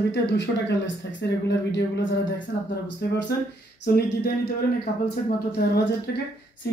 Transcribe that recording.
200 টাকা লেস থাকছে। রেগুলার ভিডিওগুলো যারা দেখছেন আপনারা বুঝতে পারছেন। সো নির্দ্বিধায় নিতে পারেন এই কাপল সেট মাত্র 13,000 টাকা।